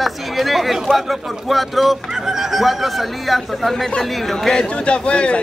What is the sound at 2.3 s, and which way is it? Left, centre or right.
Speech, centre.